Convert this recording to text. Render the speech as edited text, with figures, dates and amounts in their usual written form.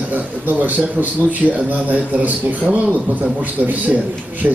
Но, во всяком случае, она на это расплоховала, потому что все шесть.